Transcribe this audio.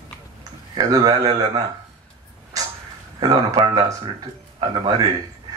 எதுவும் வேலை இல்லைன்னா ஏதோ ஒன்று பண்ணடா சொல்லிட்டு அந்த மாதிரி.